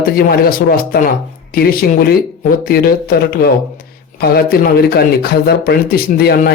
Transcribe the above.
अपघाताची मालिका सुरू असताना तिरे शिंगोली व तिरे तरटगाव भागातील नागरिकांनी खासदार प्रणिती शिंदे यांना.